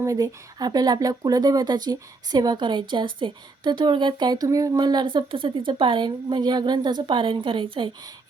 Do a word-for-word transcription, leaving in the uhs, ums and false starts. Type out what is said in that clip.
आपल्याला आपल्या कुलदैवताची सेवा करायची असते. तर थोडक्यात काय, तुम्ही मल्हार सप्तशतीचं पारायण म्हणजे या ग्रंथाचं पारायण करायचं आहे.